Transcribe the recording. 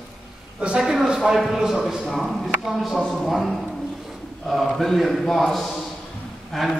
The second is five pillars of Islam. Islam is also 1 billion plus, and